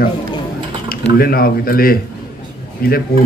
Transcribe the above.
U le nau hita le, pi le pu.